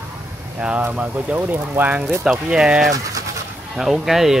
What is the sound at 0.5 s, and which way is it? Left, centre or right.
Speech, centre.